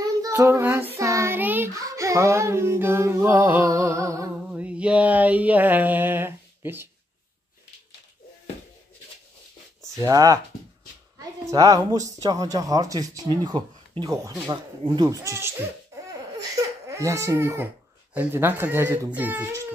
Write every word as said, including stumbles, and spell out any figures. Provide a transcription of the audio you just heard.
зургаан сарын хорин дөрөв. Yeah yeah гэж. За. За, хүмүүс жоохон жоохон орж ирч, миний хөө миний хөө өмдөө өмсчээч тээ. Яасан миний хөө? Харин наадахын тайлаад өмдөө өмсөж.